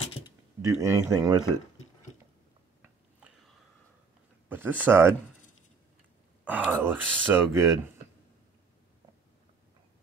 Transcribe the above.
do anything with it. But this side, oh, it looks so good.